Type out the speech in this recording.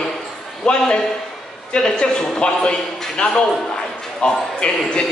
阮的这个技术团队今仔拢有来，哦，因为这。